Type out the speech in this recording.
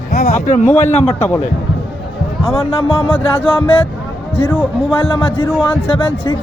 আপনার মোবাইল নাম্বারটা বলেন। আমার নাম Mohammad Raju Ahmed, mobile number 017 6।